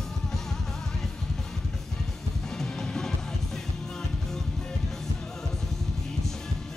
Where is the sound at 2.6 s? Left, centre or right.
Centre.